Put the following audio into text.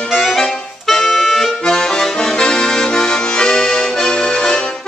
(no speech)